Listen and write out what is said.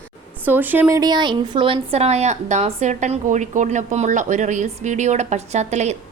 Social media ഇൻഫ്ലുവൻസറായ ദാസേട്ടൻ കോഴിക്കോടിനൊപ്പമുള്ള ഒരു reels വീഡിയോയുടെ.